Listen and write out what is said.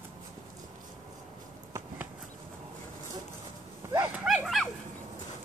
Run, run, run!